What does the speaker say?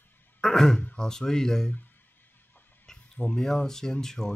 好，所以呢，我们要先求。